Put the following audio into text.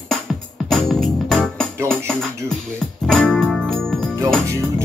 Don't you do it. Don't you.